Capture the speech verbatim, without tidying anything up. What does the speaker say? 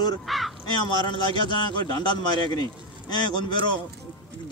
ए मारण लाग्या जहाँ कोई ढांडा मारिया करी ए कोन बेरो।